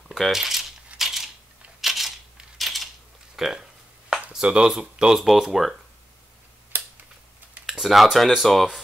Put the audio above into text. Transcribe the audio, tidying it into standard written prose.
Okay. Okay. So those both work. So now I'll turn this off.